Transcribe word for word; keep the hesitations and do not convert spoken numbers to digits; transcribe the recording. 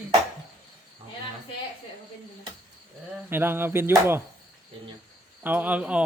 เนี่ยนะเซะเซะก็เป็นอยู่นะ ไอ้ดังเอาเป็นยุบบ่ เป็นอยู่ เอาเอาเอา.